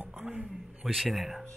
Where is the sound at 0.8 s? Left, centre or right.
Centre.